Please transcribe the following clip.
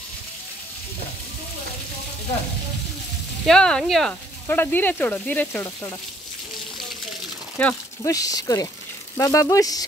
यो हंग यो थोडा धीरे छोडो, धीरे छोडो थोडा. यो बुश करूया बाबा, बुश.